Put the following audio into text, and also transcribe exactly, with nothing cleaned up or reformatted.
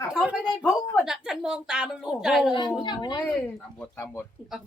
เขาไม่ได้พูด ฉันมองตามันรู้ใจเลย โอ้ย ตามบทตามบท